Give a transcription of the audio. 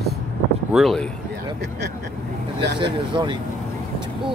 Really? Yeah. And they said there's only two.